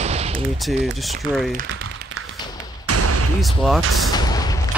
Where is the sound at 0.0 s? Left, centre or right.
Right.